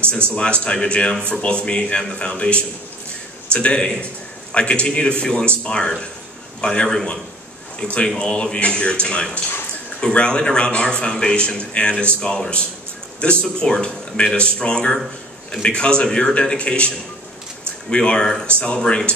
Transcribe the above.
Since the last TigerJam for both me and the foundation. Today, I continue to feel inspired by everyone, including all of you here tonight, who rallied around our foundation and its scholars. This support made us stronger, and because of your dedication, we are celebrating.